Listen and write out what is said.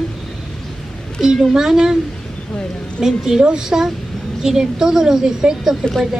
Inhumana, mentirosa, tienen todos los defectos que puede tener.